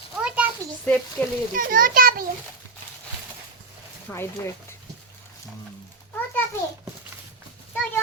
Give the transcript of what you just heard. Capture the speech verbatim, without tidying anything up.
Shape কে লিয়ে দিছি, hydrate.